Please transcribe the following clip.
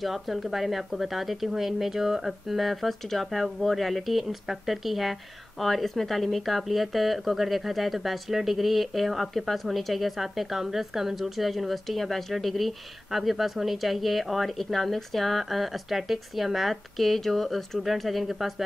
Jobs उनके बारे में आपको बता देती हूँ। इनमें जो फर्स्ट जॉब है वो रियलिटी इंस्पेक्टर की है और इसमें तालीमी काबिलियत को अगर देखा जाए तो बैचलर डिग्री आपके पास होनी चाहिए, साथ में कॉमर्स का मंजूर शुदा यूनिवर्सिटी या बैचलर डिग्री आपके पास होनी चाहिए और इकनॉमिक्स या स्टैटिक्स या मैथ के जो स्टूडेंट्स हैं जिनके पास।